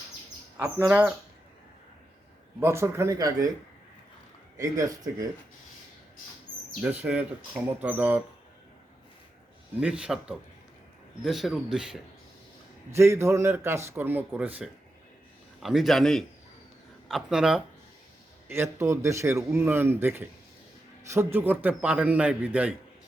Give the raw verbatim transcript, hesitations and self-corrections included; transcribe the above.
আপনারা বছরখানেক আগে এই দেশ থেকে দেশের ক্ষমতাধর নিঃস্বার্থ দেশের উদ্দেশ্যে যেই ধরনের কাজকর্ম করেছে, আমি জানি আপনারা এত দেশের উন্নয়ন দেখে সহ্য করতে পারেন নাই বিদায়।